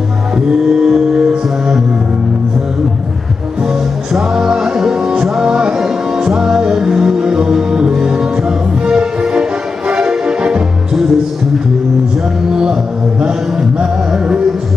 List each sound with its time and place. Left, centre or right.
0.5 s music: centre
3.6 s music: centre
12.4 s music: centre